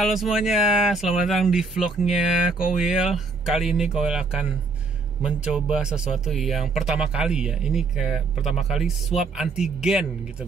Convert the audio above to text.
Halo semuanya, selamat datang di vlognya Kowil. Kali ini Kowil akan mencoba sesuatu yang pertama kali ya. Ini kayak pertama kali swab antigen gitu.